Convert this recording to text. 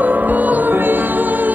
For